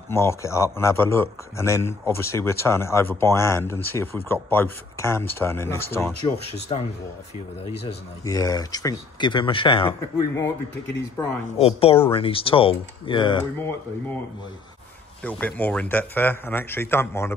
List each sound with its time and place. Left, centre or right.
0.1 s speech: centre
7.8 s speech: centre
11.1 s speech: centre
15.2 s a man's voice: centre